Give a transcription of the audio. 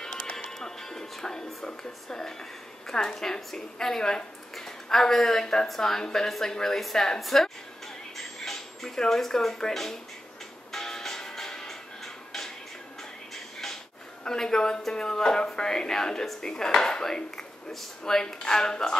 Let me try and focus it. Kind of can't see. Anyway, I really like that song, but it's like really sad, so we could always go with Britney. I'm gonna go with Demi Lovato for right now just because like, it's like out of the